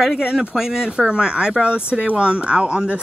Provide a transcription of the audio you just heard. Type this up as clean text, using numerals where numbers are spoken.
Try to get an appointment for my eyebrows today while I'm out on this.